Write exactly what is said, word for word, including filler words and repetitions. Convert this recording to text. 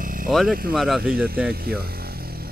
Olha que maravilha tem aqui, ó.